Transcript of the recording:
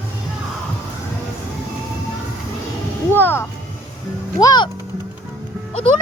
우와. 와! 어, 노래.